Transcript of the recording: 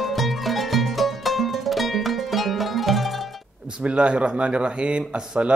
Bismillahirrahmanirrahim.